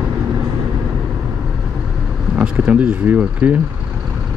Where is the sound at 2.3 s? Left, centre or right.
Centre.